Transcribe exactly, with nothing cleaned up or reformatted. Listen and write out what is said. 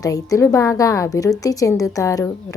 రైతులు బాగా అభివృద్ధి చెందుతారు.